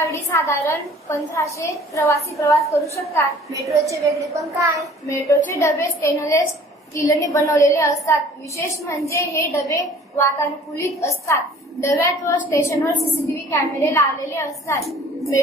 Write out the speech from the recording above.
वेळी साधारण 1500 प्रवासी प्रवास करू शकतात. मेट्रोचे वेगळेपण काय? मेट्रोचे डबे स्टेनलेस स्टीलने बनवलेले असतात. विशेष म्हणजे हे डबे वातानुकूलित असतात. डब्यात व स्टेशनवर CCTV कॅमेरे लावलेले असतात.